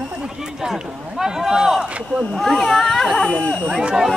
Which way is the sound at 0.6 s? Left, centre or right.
Centre.